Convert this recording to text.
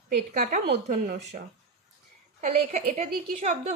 পেট কাটা মূর্ধন্য স। তাহলে এটা দিয়ে কি শব্দ?